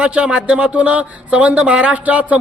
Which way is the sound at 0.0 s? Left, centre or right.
Right.